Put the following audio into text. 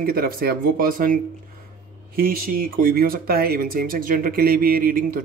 की तरफ से। अब वो person he, she कोई भी हो सकता है, even same sex gender के लिए भी ये रीडिंग। तो।